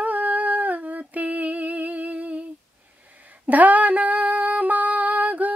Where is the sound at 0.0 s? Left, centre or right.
Right.